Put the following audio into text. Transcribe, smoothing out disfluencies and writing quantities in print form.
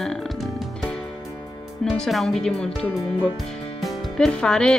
Non sarà un video molto lungo. Per fare